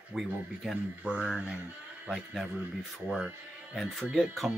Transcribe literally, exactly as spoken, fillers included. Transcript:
We will begin burning like never before. And forget